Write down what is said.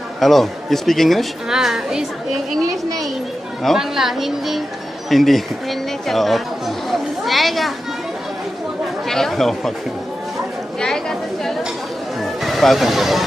Hello, you speak English? हाँ, इस English नहीं, No? Bangla, Hindi. Hindi. Hindi चलता। जाएगा, चलो। Okay. जाएगा तो चलो। 500.